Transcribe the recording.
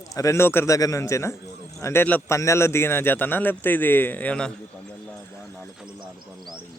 రెండు ఒకరి దగ్గర నుంచేనా? అంటే ఇట్లా పందాల్లో దిగిన జతనా లేకపోతే ఇది ఏమన్నా? ఇది పందెంలో బాగా నాలుగు పళ్ళు ఆరు పళ్ళు ఆడింది.